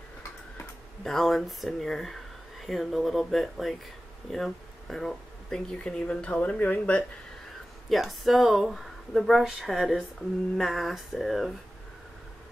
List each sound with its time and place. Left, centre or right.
1.0 s speech: centre
5.9 s speech: centre
7.9 s speech: centre